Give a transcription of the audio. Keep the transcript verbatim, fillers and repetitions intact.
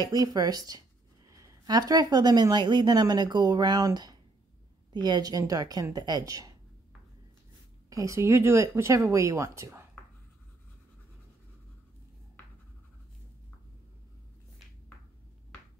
Lightly first. After I fill them in lightly, then I'm gonna go around the edge and darken the edge. Okay, so you do it whichever way you want to.